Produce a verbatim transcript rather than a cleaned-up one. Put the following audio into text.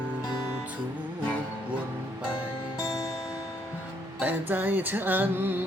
ยูทูบวนไป แต่ใจฉัน